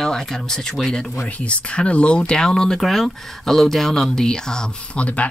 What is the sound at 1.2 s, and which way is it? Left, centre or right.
Speech, left.